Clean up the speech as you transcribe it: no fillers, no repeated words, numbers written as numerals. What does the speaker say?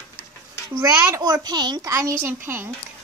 Red or pink. I'm using pink.